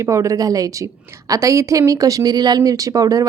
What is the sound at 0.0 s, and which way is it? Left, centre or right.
A woman's voice, right.